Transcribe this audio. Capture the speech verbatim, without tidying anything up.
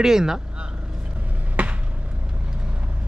Ready అయిందా?